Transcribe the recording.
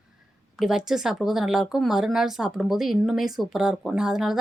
இப்படி வச்சு சாப்பிடும்போது நல்லாயிருக்கும். மறுநாள் சாப்பிடும்போது இன்னுமே சூப்பராக இருக்கும். நான் அதனால தான்.